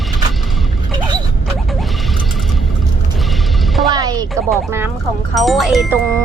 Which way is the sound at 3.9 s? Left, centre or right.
Centre.